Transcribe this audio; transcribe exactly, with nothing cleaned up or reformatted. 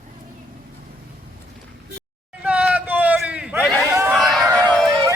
દોરી.